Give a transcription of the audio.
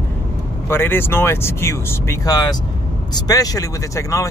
But it is no excuse, because especially with the technology.